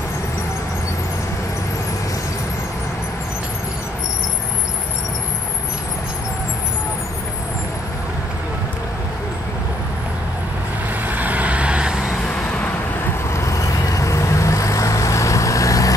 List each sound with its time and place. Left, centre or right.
11.1 s vehicle: right
12.4 s vehicle: left
13.4 s vehicle: left